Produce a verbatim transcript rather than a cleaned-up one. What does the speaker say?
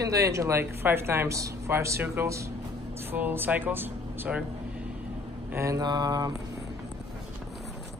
The engine like five times, five circles, full cycles, sorry. And um,